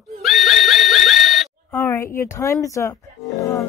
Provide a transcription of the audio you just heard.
Alright, your time is up.